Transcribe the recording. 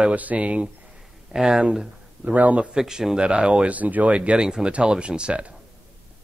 I was seeing and the realm of fiction that I always enjoyed getting from the television set.